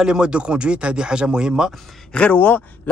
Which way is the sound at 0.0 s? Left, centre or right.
Centre.